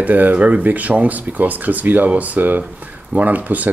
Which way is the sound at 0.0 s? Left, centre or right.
Right.